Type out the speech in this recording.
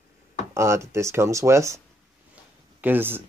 that this comes with. Because